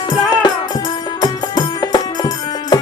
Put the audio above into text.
না।